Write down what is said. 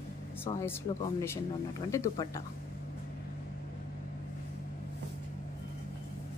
So ice blue కాంబినేషన్లో ఉన్నటువంటి దుపట్టా.